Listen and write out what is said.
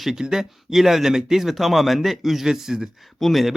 Şekilde ilerlemekteyiz ve tamamen de ücretsizdir. Bunu yine